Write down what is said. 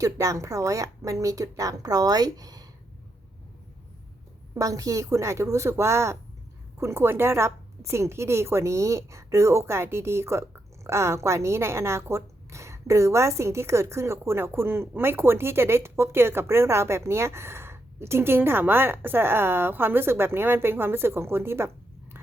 จุดด่างพร้อยอ่ะมันมีจุดด่างพร้อย บางทีคุณอาจจะรู้สึกว่า คุณควรได้รับสิ่งที่ดีกว่านี้ หรือโอกาสดีๆกว่านี้ในอนาคต หรือว่าสิ่งที่เกิดขึ้นกับคุณอ่ะคุณไม่ควรที่จะได้พบเจอกับเรื่องราวแบบนี้ จริงๆถามว่า ความรู้สึกแบบนี้มันเป็นความรู้สึกของคนที่แบบ